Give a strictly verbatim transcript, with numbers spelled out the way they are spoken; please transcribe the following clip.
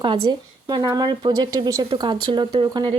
কাজে, মানে আমার প্রজেক্টের বিষয়ে একটু কাজ ছিল, তো ওখানে।